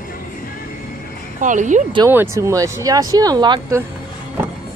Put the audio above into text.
Carly, you doing too much. Y'all, she unlocked the...